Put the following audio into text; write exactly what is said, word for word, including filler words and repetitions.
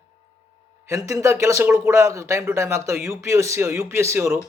ಎಂತಿಂಥ ಕೆಲಸಗಳು ಕೂಡ time to time ಆಗ್ತವೆ. U P S C U P S C ಅವರು.